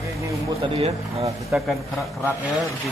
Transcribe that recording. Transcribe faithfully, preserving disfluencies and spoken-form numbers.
Ini umbut tadi ya. Nah, kita akan kerak-kerak ya.